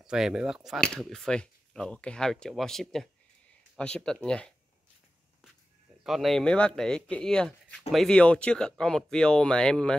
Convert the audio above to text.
Về mấy bác phát hơi bị phê. Rồi ok, 20 triệu bao ship nha. Bao ship tận nhà. Con này mấy bác để kỹ mấy video trước, có một video mà em.